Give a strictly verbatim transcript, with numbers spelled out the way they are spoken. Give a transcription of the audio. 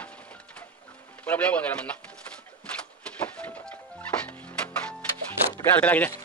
Проблема болар манна. Кана кана.